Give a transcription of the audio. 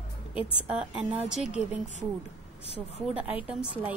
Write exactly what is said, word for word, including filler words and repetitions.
It's a energy giving food. So food items like